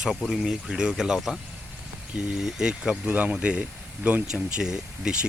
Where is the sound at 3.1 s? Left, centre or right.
Right.